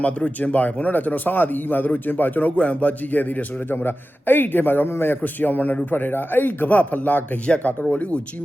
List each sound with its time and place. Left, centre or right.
0.0 s speech: left